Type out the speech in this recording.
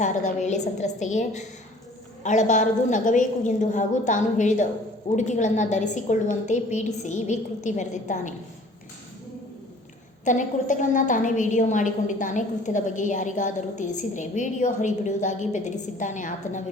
ಅತ್ಯಾಚಾರದ ವೇಳೆ ಸಂತ್ರಸ್ತೆಗೆ ಅಳಬಾರದು, ನಗಬೇಕು ಎಂದು ಹಾಗೂ ತಾನು ಹೇಳಿದ ಉಡುಗೆಗಳನ್ನು ಧರಿಸಿಕೊಳ್ಳುವಂತೆ ಪೀಡಿಸಿ ವಿಕೃತಿ ಮೆರೆದಿದ್ದಾನೆ. ತನ್ನ ಕೃತ್ಯಗಳನ್ನು ತಾನೇ ವಿಡಿಯೋ ಮಾಡಿಕೊಂಡಿದ್ದಾನೆ. ಕೃತ್ಯದ ಬಗ್ಗೆ ಯಾರಿಗಾದರೂ ತಿಳಿಸಿದರೆ ವಿಡಿಯೋ ಹರಿಬಿಡುವುದಾಗಿ ಬೆದರಿಸಿದ್ದಾನೆ. ಆತನ.